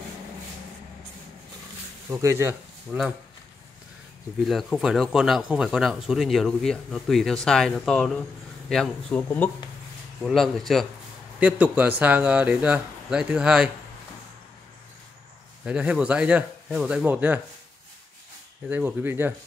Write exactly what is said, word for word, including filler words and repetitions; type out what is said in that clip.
Ok chưa? bốn mươi lăm. Bởi vì là không phải đâu, con nào không phải con nào xuống được nhiều đâu quý vị ạ, nó tùy theo size nó to nữa. Em cũng xuống có mức bốn mươi lăm được chưa? Tiếp tục sang đến dãy thứ hai. Đấy là hết một dãy nhá, hết một dãy một nhá. Hết dãy một quý vị nhá.